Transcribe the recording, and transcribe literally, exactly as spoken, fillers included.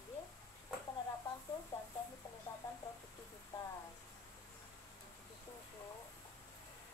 Penerapan tools dan teknik peningkatan produktivitas. Begitu, Bu.